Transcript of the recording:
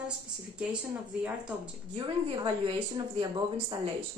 Specification of the art object. During the evaluation of the above installation,